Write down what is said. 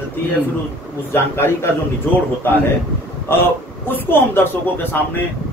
मिलती है, फिर उस जानकारी का जो निचोड़ होता है उसको हम दर्शकों के सामने।